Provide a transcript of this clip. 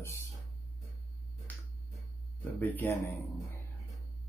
The beginning.